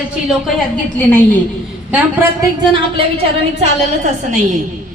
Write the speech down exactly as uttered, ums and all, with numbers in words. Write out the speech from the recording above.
लोक ह्यात घेतले नाहीये, कारण प्रत्येक जण आपल्या विचाराने चाललच असं नाहीये.